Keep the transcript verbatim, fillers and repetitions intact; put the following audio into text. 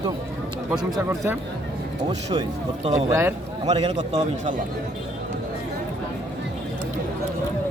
তো প্রশংসা করছে। অবশ্যই করতে হবে ভাই। আমার এখানে করতে হবে ইনশাল্লাহ।